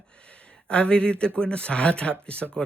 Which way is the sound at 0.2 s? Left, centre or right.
Left.